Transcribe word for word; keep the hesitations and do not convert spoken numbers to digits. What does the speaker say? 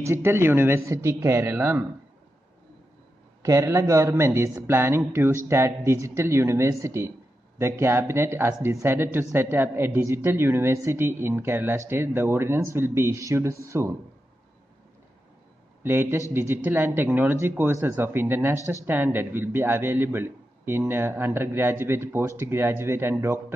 Digital University Keralam. Kerala government is planning to start Digital University. The cabinet has decided to set up a digital university in Kerala state. The ordinance will be issued soon. Latest digital and technology courses of international standard will be available in uh, undergraduate, postgraduate and doctoral.